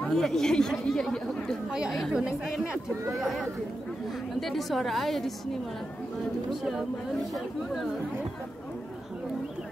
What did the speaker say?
Iya, udah. Kayak itu neng kene, Adil, kayak Adil. Nanti ada suara ayah di sini malah. Manusia, manusia.